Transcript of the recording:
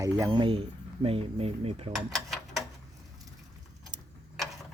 ยังไม่พร้อม